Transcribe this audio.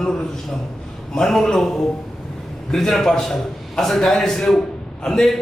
మన్నూరులో చూసినాము. మన్నూరులో గిరిజన పాఠశాల అసలు టాయిలెట్స్ లేవు. అనేక.